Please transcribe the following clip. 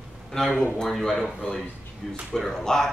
And I will warn you, I don't really use Twitter a lot.